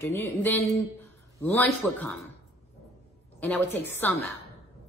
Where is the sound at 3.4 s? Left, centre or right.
Centre.